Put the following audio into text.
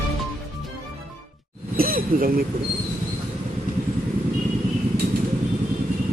जाऊन ये पुढे.